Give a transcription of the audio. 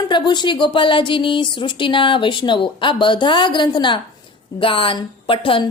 પ્રભુ શ્રી ગોપાલાજીની સૃષ્ટિના વૈષ્ણવો આ બધા ગ્રંથના ગાન, પઠન.